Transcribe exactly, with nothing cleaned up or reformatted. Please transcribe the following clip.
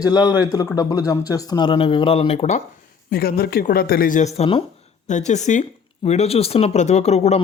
జిల్లాల రైతులకు డబ్బులు జమ చేస్తున్నారు అనే వివరాలన్నీ కూడా మీకు అందరికీ కూడా తెలియజేస్తాను. దయచేసి వీడియో చూస్తున్న ప్రతి ఒక్కరూ కూడా.